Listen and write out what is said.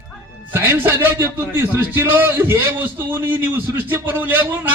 Science అదే చెప్తుంది, సృష్టిలో ఏ వస్తువుని నీవు సృష్టి లేవు.